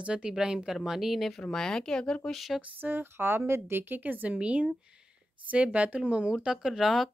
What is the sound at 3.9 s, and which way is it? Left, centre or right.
Speech, right.